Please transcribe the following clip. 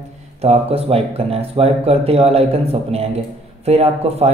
तो आपको स्वाइप करना है। स्वाइप करते ही वाला आइकन ओपन आएंगे। फिर आपको 5